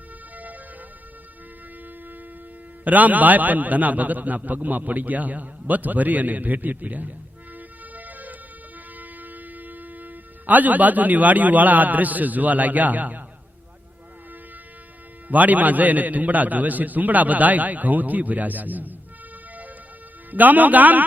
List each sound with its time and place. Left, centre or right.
2.8 s a man's voice: right
7.9 s music: right
9.0 s speech: right
15.3 s a man's voice: right
20.3 s a man's voice: right